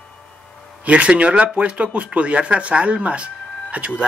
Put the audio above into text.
Y el Señor la ha puesto a custodiar las almas, ayudar.